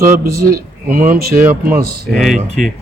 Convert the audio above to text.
Bizi umarım şey yapmaz. Yani. E2.